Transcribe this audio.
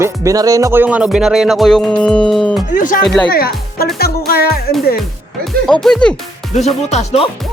Binarena ko yung ano, binarena ko yung Yung sa akin headlight. Kaya, palitan ko kaya MDM. Pwede. Oh, pwede. Doon sa butas, no?